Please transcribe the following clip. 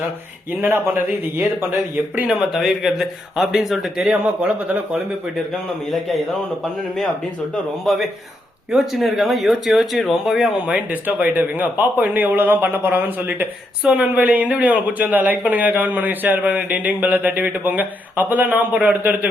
என்னடா பண்றது, இது ஏது பண்றது, எப்படி நம்ம தவிர்க்கிறது அப்படின்னு சொல்லிட்டு தெரியாம குழப்பத்துல குழம்பி போயிட்டு இருக்காங்க நம்ம இலக்கியா. எதனா ஒண்ணு பண்ணணுமே அப்படின்னு சொல்லிட்டு ரொம்பவே யோசிச்சுன்னு இருக்காங்க. யோசிச்சு யோசிச்சு ரொம்பவே அவங்க மைண்ட் டிஸ்டர்ப் ஆயிட்டு இருக்காங்க. பாப்போம் இன்னும் எவ்வளவுதான் பண்ண போறாங்கன்னு சொல்லிட்டு. ஸோ நண்பர்களே, இந்த வீடியோ உங்களுக்கு பிடிச்சிருந்தா லைக் பண்ணுங்க, கமெண்ட் பண்ணுங்க, ஷேர் பண்ணுங்க, டிண்டிங் பெல்லை தட்டி விட்டு போங்க. அப்பதான் நான் போற அடுத்தடுத்த.